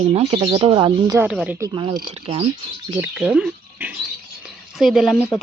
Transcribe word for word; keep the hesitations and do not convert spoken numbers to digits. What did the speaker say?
கிட்டத்தட்ட ஒரு அஞ்சாறு வெரைட்டிக்கு மேலே வச்சுருக்கேன், இங்கே இருக்குது. ஸோ இது எல்லாமே.